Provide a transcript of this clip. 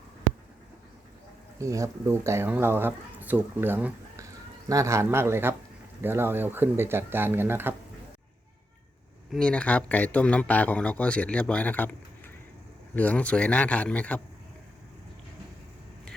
นี่ครับดูไก่ของเราครับ สุกเหลือง น่าทานมากเลยครับ เดี๋ยวเราเอาขึ้นไปจัดจานกันนะครับ นี่นะครับ ไก่ต้มน้ำปลาของเราก็เสร็จเรียบร้อยนะครับ เหลืองสวยน่าทานไหมครับ